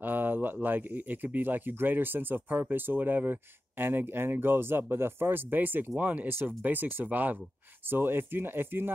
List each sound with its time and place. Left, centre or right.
0.0 s speech: right